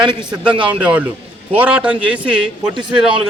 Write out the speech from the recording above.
దానికి సిద్ధంగా ఉండేవాళ్ళు. పోరాటం చేసి పొట్టి శ్రీరాములు.